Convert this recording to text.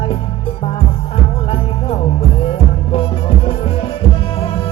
บ่าวสาวไหลเข้าเมืองกง